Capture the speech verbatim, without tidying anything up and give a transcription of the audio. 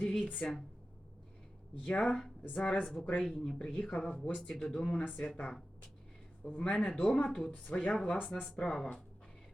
Дивіться, я зараз в Україні, приїхала в гості додому на свята. В мене дома тут своя власна справа.